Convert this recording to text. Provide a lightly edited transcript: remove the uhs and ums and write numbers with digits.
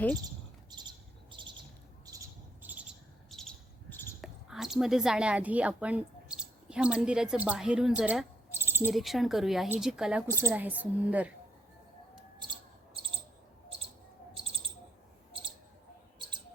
आतमध्ये जाण्याआधी आपण ह्या मंदिराचं बाहेरून जरा निरीक्षण करूया. ही जी कलाकुसर आहे सुंदर.